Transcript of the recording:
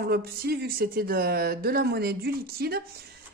Enveloppe-ci, vu que c'était de la monnaie, du liquide.